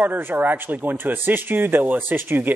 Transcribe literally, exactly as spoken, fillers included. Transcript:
Starters are actually going to assist you. They will assist you get